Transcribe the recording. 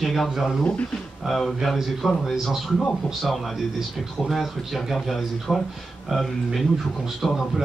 Regardent vers le haut, vers les étoiles. On a des instruments pour ça, on a des spectromètres qui regardent vers les étoiles. Mais nous, il faut qu'on se torde un peu la